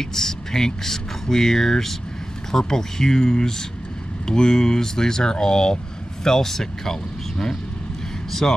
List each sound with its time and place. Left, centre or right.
0.0 s speech: centre